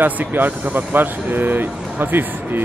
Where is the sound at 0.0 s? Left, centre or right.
Right.